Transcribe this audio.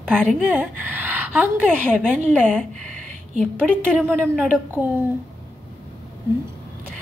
பாருங்க, அங்கே ஹெவனில் எப்படி திருமணம் நடக்கும்?